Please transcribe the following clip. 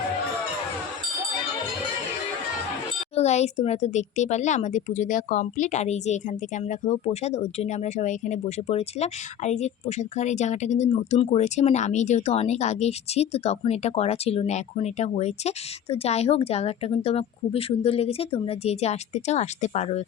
তো গাইস, তোমরা তো দেখতেই পারলে আমাদের পুজো দেওয়া কমপ্লিট। আর এই যে এখান থেকে আমরা খাবো প্রসাদ, ওর জন্য আমরা সবাই এখানে বসে পড়েছিলাম। আর এই যে প্রসাদ খাওয়ার এই জায়গাটা কিন্তু নতুন করেছে, মানে আমি যেহেতু অনেক আগে এসেছি তো তখন এটা করা ছিল না, এখন এটা হয়েছে। তো যাই হোক, জায়গাটা কিন্তু আমার খুবই সুন্দর লেগেছে। তোমরা যে যে আসতে চাও আসতে পারো।